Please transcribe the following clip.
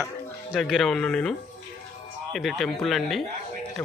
దగ్గర ఉన్నా నేను. ఇది టెంపుల్ అండి.